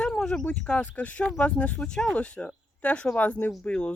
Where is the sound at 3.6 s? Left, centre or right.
Centre.